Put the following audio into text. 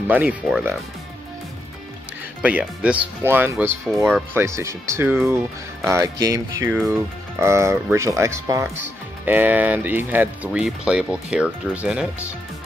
Money for them. But yeah, this one was for PlayStation 2, GameCube, original Xbox, and it had 3 playable characters in it.